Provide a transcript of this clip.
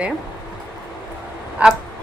आप।